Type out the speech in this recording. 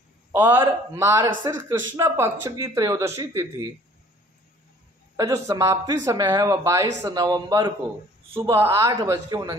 और मार्गशीर्ष कृष्ण पक्ष की त्रयोदशी तिथि का जो समाप्ति समय है वह 22 नवंबर को सुबह 8:49।